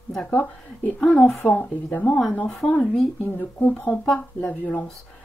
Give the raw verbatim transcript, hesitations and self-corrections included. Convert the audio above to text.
D'accord ? Et un enfant, évidemment, un enfant, lui, il ne comprend pas la violence.